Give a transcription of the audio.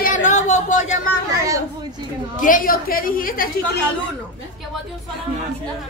Ya no, vos llamar. ¿Qué? ¿Yo qué dijiste, chiquilín? Es que vos de un solo.